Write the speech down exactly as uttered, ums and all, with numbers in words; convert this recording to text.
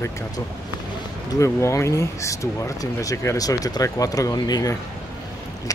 Beccato due uomini steward invece che le solite tre quattro donnine. Il